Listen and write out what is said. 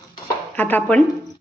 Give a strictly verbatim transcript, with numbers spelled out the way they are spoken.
आता आपण.